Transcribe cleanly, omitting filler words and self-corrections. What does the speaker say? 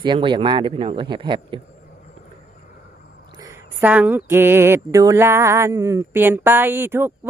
เสียงบ่อยากมาเด้อพี่น้องเอ้ย แหบๆ อยู่ สังเกตดูร้านเปลี่ยนไปทุกว